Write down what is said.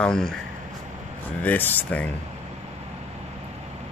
This thing.